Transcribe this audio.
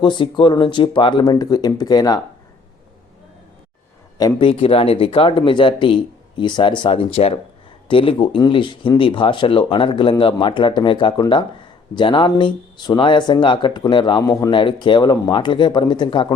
సిక్కోలు నుంచి పార్లమెంటుకు ఎంపికైన ఎంపీకి రాని రికార్డు మెజార్టీ ఈసారి సాధించారు. తెలుగు, ఇంగ్లీష్, హిందీ భాషల్లో అనర్గళంగా మాట్లాడటమే కాకుండా జనాన్ని సునాయాసంగా ఆకట్టుకునే రామ్మోహన్ నాయుడు కేవలం మాటలకే పరిమితం కాకుండా.